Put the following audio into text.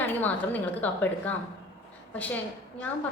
ആണെങ്കിൽ മാത്രം നിങ്ങൾക്ക് കപ്പെടുക്കാം. പക്ഷേ ഞാൻ